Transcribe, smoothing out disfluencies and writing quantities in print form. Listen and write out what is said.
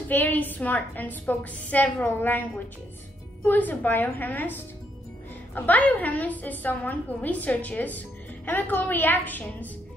Very smart and spoke several languages. Who is a biochemist? A biochemist is someone who researches chemical reactions.